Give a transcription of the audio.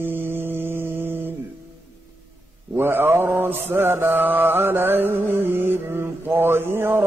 وَأَرْسَلَ عَلَيْهِمْ طَيْرًا.